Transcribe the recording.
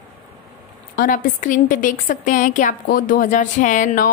और आप स्क्रीन पे देख सकते हैं कि आपको 2006, 9,